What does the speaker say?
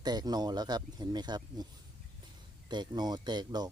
แตกหน่อแล้วครับ เห็นไหมครับนี่ แตกหน่อแตกดอก